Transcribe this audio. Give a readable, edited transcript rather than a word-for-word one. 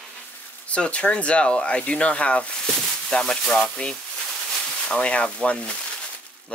So it turns out I do not have that much broccoli. I only have one.